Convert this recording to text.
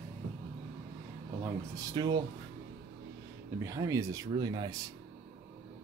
Along with the stool. And behind me is this really nice